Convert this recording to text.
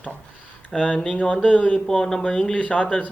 நீங்கள் வந்து இப்போது நம்ம இங்கிலீஷ் ஆத்தர்ஸ்.